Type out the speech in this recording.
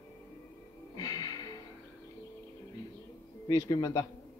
50.